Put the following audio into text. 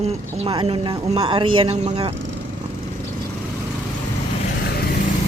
Umaano na, umaariya ng mga.